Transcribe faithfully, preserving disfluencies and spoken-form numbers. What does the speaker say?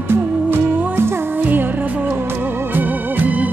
หัวใจระบม